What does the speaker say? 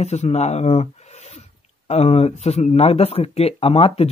नागदश के अमात्य।